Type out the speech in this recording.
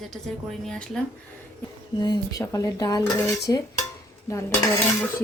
টাজার করে নিয়ে আসলাম। সকালে ডাল রয়েছে, ডালটা গরম বসিয়ে।